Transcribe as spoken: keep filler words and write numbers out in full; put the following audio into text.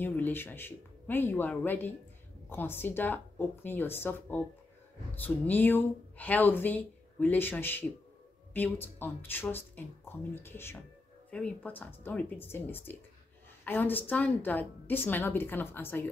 New relationship. When you are ready, consider opening yourself up to new healthy relationship built on trust and communication. Very important. Don't repeat the same mistake. I understand that this might not be the kind of answer you